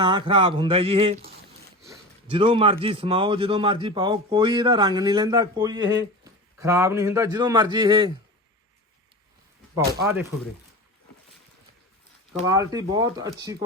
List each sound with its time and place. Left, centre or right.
0.0 s a man's voice: centre
2.2 s a man's voice: centre
9.7 s a man's voice: centre
12.3 s a man's voice: centre